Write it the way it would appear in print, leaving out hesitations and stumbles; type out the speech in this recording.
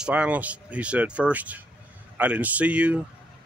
Finalist, he said, first, I didn't see you.